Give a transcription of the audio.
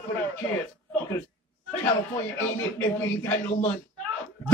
For the kids, because California ain't it if you ain't got no money.